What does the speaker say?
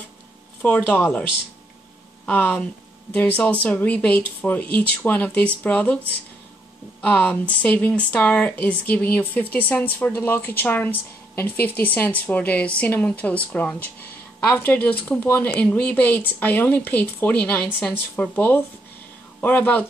$4. There's also a rebate for each one of these products. Saving Star is giving you 50 cents for the Lucky Charms and 50 cents for the Cinnamon Toast Crunch. After those coupon and rebates, I only paid 49 cents for both, or about